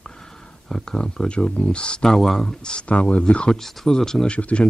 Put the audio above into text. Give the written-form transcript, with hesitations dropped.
Taka, powiedziałbym, stałe wychodźstwo zaczyna się w